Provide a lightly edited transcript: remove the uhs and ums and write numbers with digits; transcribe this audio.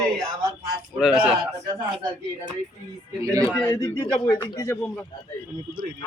আমার পাসপোর্টটা হাতের কাছে আছে আর কি, এটা একটু স্ক্যান করে এদিক দিয়ে যাবো, এদিক দিয়ে যাবো আমরা।